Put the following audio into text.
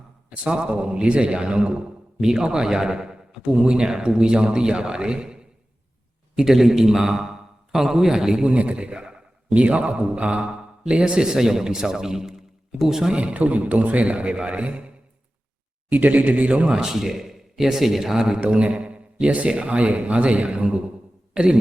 အဆောက်အအုံ40ရာနှုန်းကိုမြေအောက်ကရတဲ့အပူငွေ့နဲ့အပူပေးကြောင်းသိရပါတယ်။အီတလီပြည်မှာ1904ခုနှစ်ကတည်းကမြေအောက်အပူအားလျှပ်စစ်စက်ရုံတည်ဆောက်ပြီးအပူစွမ်းအင်ထုတ်ယူသုံးစွဲလာခဲ့ပါတယ်။အီတလီတပြည်လုံးမှာရှိတဲ့လျှပ်စစ်ရထားတွေသုံးတဲ့လျှပ်စစ်အားရဲ့50ရာနှုန်းကိုအဲ့ဒီ